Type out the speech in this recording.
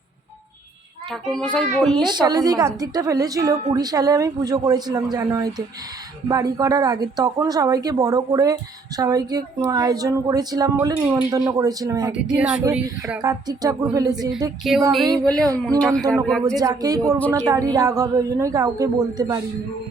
ঠাকুরমশাই বললে 19 সালে যেই কার্তিকটা ফেলেছিল, 20 সালে আমি পুজো করেছিলাম জানুয়ারিতে বাড়ি করার আগে। তখন সবাইকে বড় করে সবাইকে আয়োজন করেছিলাম বলে নিমন্ত্রণ করেছিলাম। একদিন আগে কার্তিক ঠাকুর ফেলেছে, এটা কীভাবে নিমন্ত্রণ করবো? যাকেই করবো না তারই রাগ হবে, ওই জন্যই কাউকে বলতে পারিনি।